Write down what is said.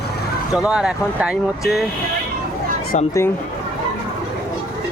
চলো, আর এখন টাইম হচ্ছে সামথিং।